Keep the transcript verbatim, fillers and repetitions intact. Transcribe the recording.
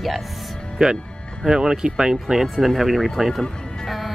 Yes. Good. I don't want to keep buying plants and then having to replant them.